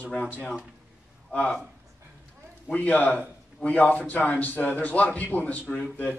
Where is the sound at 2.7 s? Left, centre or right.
Left.